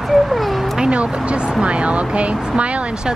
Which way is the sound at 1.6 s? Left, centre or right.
Right.